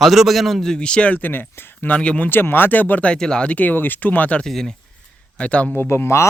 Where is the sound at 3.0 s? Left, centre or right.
Left.